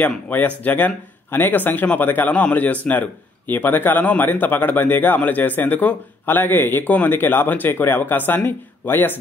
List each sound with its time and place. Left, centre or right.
0.7 s a man's voice: left